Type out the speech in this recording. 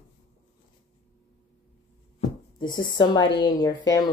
This is somebody in your family.